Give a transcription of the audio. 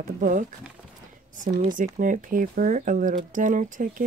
The book, some music note paper, a little dinner ticket.